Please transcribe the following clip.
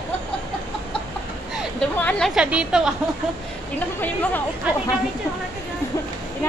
Dumaan lang siya dito ah. Tingnan mo yung mga upuan.